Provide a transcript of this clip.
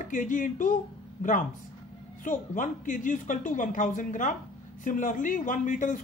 Kg into grams. So 1 kg is equal to 1000 gram. Similarly, 1 meter is